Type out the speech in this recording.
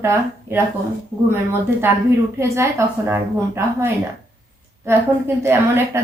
এরকম ঘুমের মধ্যে তানভীর উঠে যায়, তখন আর ঘুমটা হয় না। তো এখন কিন্তু এমন একটা